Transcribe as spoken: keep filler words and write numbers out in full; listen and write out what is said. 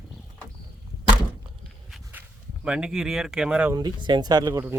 బండికి rear camera ఉంది, సెన్సార్లు కూడా ఉన్నాయి.